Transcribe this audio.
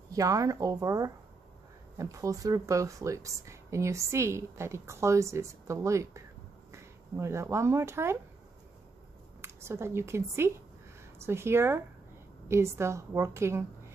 Yarn over and pull through both loops, and you see that it closes the loop. I'm going to do that one more time so that you can see. So here is the working.